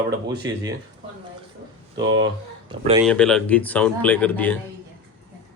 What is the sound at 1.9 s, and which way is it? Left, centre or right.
Speech, right.